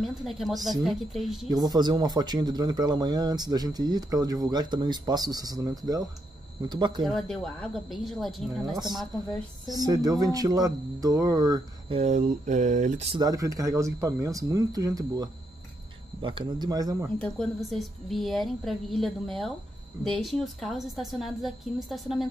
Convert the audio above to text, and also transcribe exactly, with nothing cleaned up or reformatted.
Né, que a moto vai Sim. ficar aqui três dias. E eu vou fazer uma fotinha de drone pra ela amanhã antes da gente ir, pra ela divulgar aqui também o espaço do estacionamento dela. Muito bacana. Ela deu água bem geladinha pra nós Nossa. tomar, conversando. Você deu ventilador, é, é, eletricidade pra gente carregar os equipamentos. Muita gente boa. Bacana demais, né, amor? Então, quando vocês vierem pra Ilha do Mel, deixem os carros estacionados aqui no estacionamento.